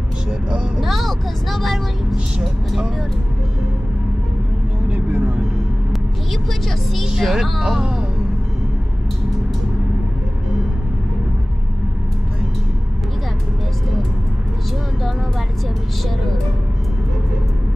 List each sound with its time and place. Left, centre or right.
0.7 s speech: centre
4.8 s vehicle: right
7.2 s speech: centre